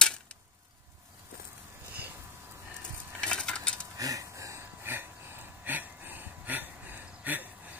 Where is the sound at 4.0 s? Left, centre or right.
Right.